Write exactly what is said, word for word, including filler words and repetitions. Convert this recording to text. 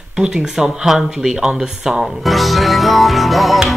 Putting some Huntley on the song. Sing on.